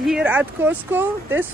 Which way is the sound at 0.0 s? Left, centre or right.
Centre.